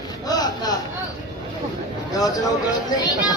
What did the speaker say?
हो अक्का, देवाचं नाव कळत नाही.